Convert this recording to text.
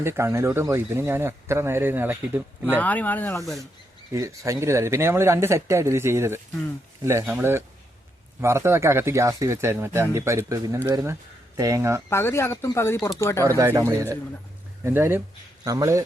എന്റെ കണ്ണിലോട്ടും പോയി. ഇതിന് ഞാൻ എത്ര നേരം ഇരുന്ന് ഇളക്കിയിട്ടും ഇല്ലേ? മാറി മാറി ഇളക്കുമായിരുന്നു. ഈ ഭയങ്കര ഇതായിരുന്നു. പിന്നെ നമ്മൾ രണ്ട് സെറ്റായിട്ട് ഇത് ചെയ്തത് അല്ലേ? നമ്മള് വറുത്തതൊക്കെ അകത്ത് ഗ്യാസിൽ വെച്ചായിരുന്നു. മറ്റേ അണ്ടിപ്പരിപ്പ്, പിന്നെന്തുവായിരുന്നു, തേങ്ങ. പകുതി അകത്തും പകുതി പുറത്തുമായിട്ടാണ് പുറത്തായിട്ട് നമ്മൾ ചെയ്തത്. എന്തായാലും നമ്മള്.